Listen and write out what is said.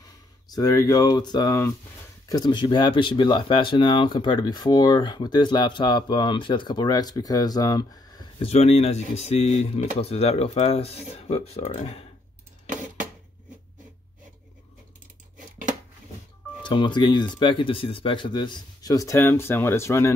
So there you go. It's customer should be happy. Should be a lot faster now compared to before. With this laptop, she has a couple wrecks because it's running, as you can see. Let me close this out real fast. Whoops, sorry. So once again, use the Speccy to see the specs of this. Shows temps and what it's running.